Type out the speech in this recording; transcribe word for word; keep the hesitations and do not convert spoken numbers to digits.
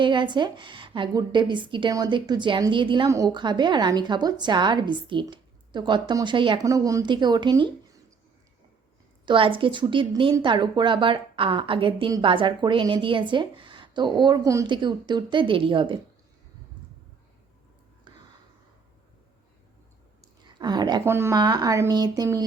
গেছে। Good day বিস্কিটের মধ্যে একটু জ্যাম দিয়ে দিলাম, ও খাবে আর আমি খাবো চা আর বিস্কিট। তো কর্তামশাই এখনও ঘুম থেকে ওঠেনি। তো আজকে ছুটির দিন, তার উপর আবার আগের দিন বাজার করে এনে দিয়েছে, তো ওর ঘুম থেকে উঠতে উঠতে দেরি হবে। আর এখন মা আর মেয়েতে মিলে।